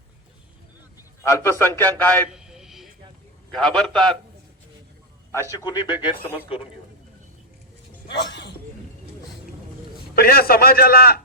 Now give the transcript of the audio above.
अल्पसंख्याक आहेत, घाबरतात, अशी कुणी गैरसमज करून घेऊ नये. पण या समाजाला.